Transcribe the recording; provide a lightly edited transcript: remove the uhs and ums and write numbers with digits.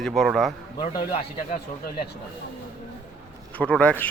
এই যে বড়টা? বড়টা হলো 80 টাকা, ছোটটা হলো 100 টাকা। ছোটটা 100।